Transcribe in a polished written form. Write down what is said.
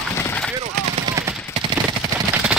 Me dieron.